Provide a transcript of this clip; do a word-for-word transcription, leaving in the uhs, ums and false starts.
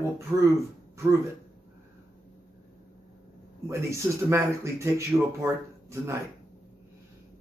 Will prove, prove it when he systematically takes you apart tonight.